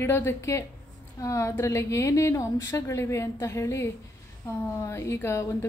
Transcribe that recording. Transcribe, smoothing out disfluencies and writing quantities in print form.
ಇಡೋದಕ್ಕೆ ಅದರಲ್ಲಿ ಏನೇನು ಅಂಶಗಳಿವೆ ಅಂತ ಹೇಳಿ ಈಗ ಒಂದು.